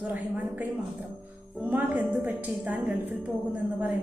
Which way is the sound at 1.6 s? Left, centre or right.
Centre.